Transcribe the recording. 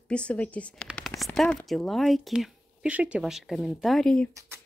Подписывайтесь, ставьте лайки, пишите ваши комментарии.